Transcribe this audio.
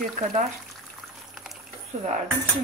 Kadar su verdim. Şimdi